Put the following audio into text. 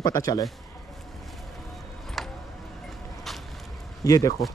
पता चले। ये देखो।